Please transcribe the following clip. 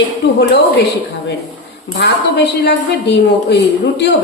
একটু হলেও বেশি খাবেন, ভাতও বেশি লাগবে, ডিমও, এই রুটিও।